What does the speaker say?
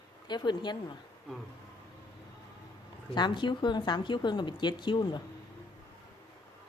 เทพื้นเฮียนบ่ อืม 3 คิวครึ่ง 3 คิวครึ่งก็เป็น 7 คิวนั่นบ่